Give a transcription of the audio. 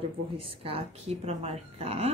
Eu vou riscar aqui pra marcar.